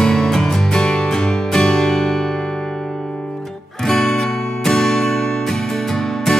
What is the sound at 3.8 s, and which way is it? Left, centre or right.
Music, centre.